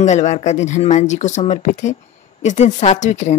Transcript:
मंगलवार का दिन हनुमान जी को समर्पित है। इस दिन सात्विक रहना।